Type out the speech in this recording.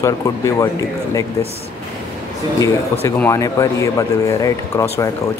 Could be vertical like this. ये उसे घुमाने पर ये बदल गया, right, cross wire का।